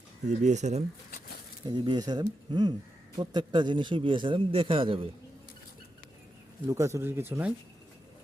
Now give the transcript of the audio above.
এই যে বিএসআরএম, এই যে বিএসআরএম, প্রত্যেকটা জিনিসই বিএসআরএম দেখা যাবে, লুকাচুরির কিছু নাই।